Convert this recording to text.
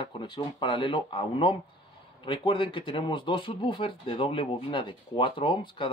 Conexión paralelo a 1 ohm. Recuerden que tenemos dos subwoofers de doble bobina de 4 ohms cada